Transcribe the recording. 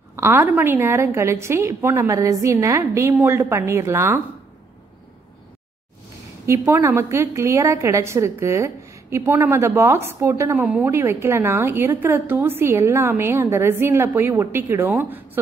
6 மணி நேரம் கழிச்சு இப்போ நம்ம ரெசினை டீமோல்டு பண்ணிடலாம். இப்போ நமக்கு கிளியராக கிடைச்சிருக்கு. இப்போ நம்ம அந்த பாக்ஸ் போட்டு நம்ம மூடி வைக்கலனா இருக்கிற தூசி எல்லாமே அந்த ரெசின்ல போய் ஒட்டிக்கிடும். ஸோ